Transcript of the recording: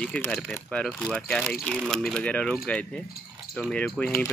के घर पे। पर हुआ क्या है कि मम्मी वगैरह रुक गए थे, तो मेरे को यहीं पे।